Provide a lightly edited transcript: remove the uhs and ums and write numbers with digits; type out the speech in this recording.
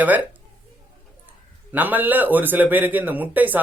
நம்மள ஒரு சில பேருக்கு இந்த முட்டை.